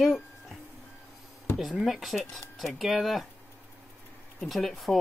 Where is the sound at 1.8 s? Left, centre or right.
Centre.